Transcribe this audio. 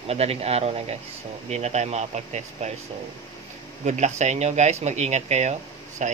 Madaling araw na guys. So, di na tayo makapag-test fire. So, good luck sa inyo guys. Mag-ingat kayo sa